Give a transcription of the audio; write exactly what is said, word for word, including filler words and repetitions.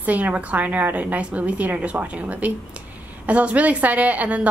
Sitting in a recliner at a nice movie theater and just watching a movie. And so I was really excited, and then the